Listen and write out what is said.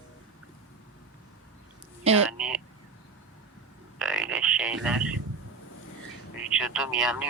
Yani böyle şeyler, vücudum yanıyor.